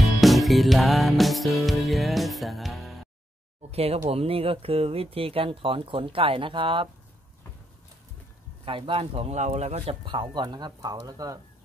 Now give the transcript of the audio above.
คีลามาสุยสา โอเคครับผมนี่ก็คือวิธีการถอนขนไก่นะครับ ไก่บ้านของเราเราก็จะเผาก่อนนะครับ เผาแล้วก็